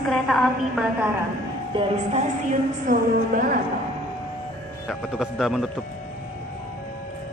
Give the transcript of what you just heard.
Kereta api Mataram dari Stasiun Solo Balapan. Ya, petugas sudah menutup.